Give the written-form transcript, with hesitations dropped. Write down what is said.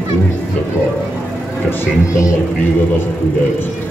Punts de cor, que senten la crida dels poders.